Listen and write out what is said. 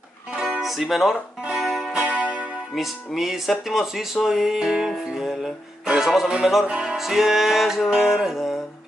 Si menor. Mi séptimo si soy infiel. Regresamos a mi menor. Si es verdad.